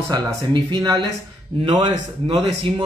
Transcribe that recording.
A las semifinales. No decimos.